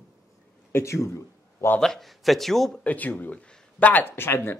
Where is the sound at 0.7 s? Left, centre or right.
Left.